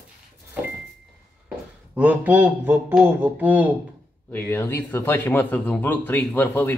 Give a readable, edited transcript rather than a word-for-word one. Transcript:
Vă pup, vă pup, vă pup! Eu i-am zis să facem astăzi un vlog, trăiți varfabili.